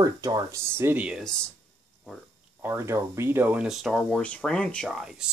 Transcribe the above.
Or Darth Sidious, or R2-D2 in the Star Wars franchise.